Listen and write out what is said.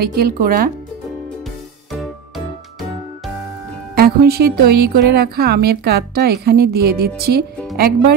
নারকেল কোড়া। এখন সেই তৈরি করে রাখা আমের কাতটা এখানে দিয়ে দিচ্ছি। একবার।